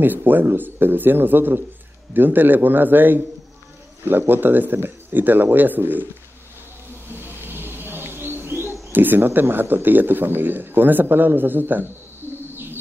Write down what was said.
Mis pueblos, pero sí en nosotros, de un telefonazo, hey, la cuota de este mes, y te la voy a subir. Y si no te mato a ti y a tu familia. Con esa palabra los asustan.